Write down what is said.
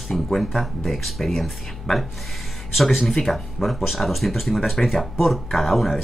250 de experiencia, ¿vale? ¿Eso qué significa? Bueno, pues a 250 de experiencia por cada una de